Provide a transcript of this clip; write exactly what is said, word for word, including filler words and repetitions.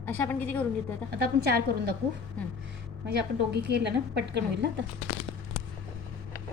अशा आपण किती करून घेतो आता? आता आपण चार करून दाखवू. हं. म्हणजे आपण दोघी केलं ना, पटकन होईल ना आता.